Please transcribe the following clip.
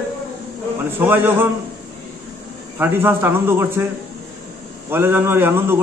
মানে সবাই যখন 31st আনন্দ করছে, 1 জানুয়ারি আনন্দ।